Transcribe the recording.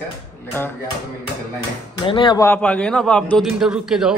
लेकिन यहाँ तो मिलके चलना ही है। नहीं नहीं, अब आप आ गए ना, अब आप 2 दिन तक रुक के जाओ।